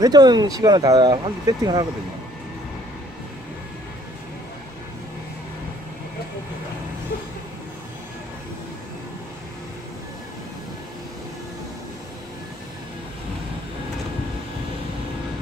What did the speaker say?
회전 시간을 다 확인 세팅을 하거든요.